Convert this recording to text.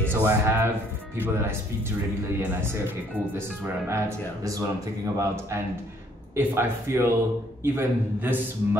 So I have people that I speak to regularly and I say, okay, cool, this is where I'm at. This is what I'm thinking about. And if I feel even this